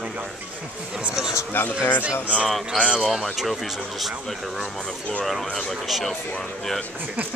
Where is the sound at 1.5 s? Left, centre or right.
Left.